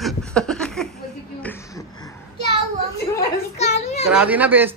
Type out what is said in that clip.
क्या हुआ? निकालू या करा दी ना बेइज्जती।